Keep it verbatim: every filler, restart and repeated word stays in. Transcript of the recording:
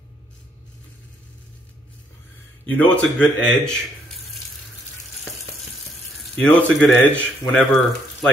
You know it's a good edge. You know it's a good edge whenever, like,